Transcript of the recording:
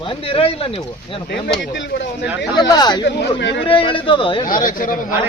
ಬಂದಿರೇ ಇಲ್ಲ ನೀವು. ಏನು ಅಲ್ಲ, ಇವರೇ ಹೇಳಿದ್ದದು.